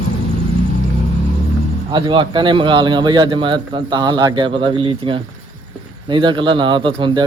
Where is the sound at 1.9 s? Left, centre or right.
Centre.